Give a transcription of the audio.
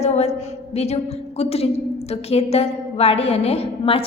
સરોવર. બીજું કૃત્રિમ, તો ખેતર, વાડી અને માછ.